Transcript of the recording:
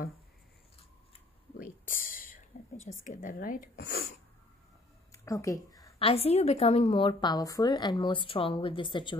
Wait, let me just get that right. Okay, I see you becoming more powerful and more strong with this situation.